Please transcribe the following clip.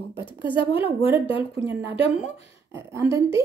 ከዛ በኋላ ወረድ አልኩኝና ደግሞ አንዳንዴ።